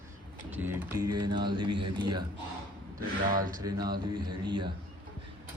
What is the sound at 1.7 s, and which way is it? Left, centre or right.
Speech, right.